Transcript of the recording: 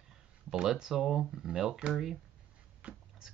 Blitzle, Milcery,